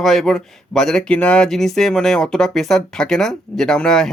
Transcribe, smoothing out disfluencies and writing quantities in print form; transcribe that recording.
হয়। এরপর বাজারে কেনা জিনিসে মানে অতটা প্রেশার থাকে না, যেটা আমরা।